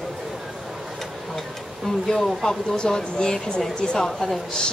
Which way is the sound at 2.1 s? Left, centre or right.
Centre.